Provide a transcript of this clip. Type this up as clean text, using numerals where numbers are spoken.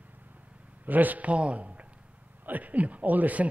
Respond in all the senses.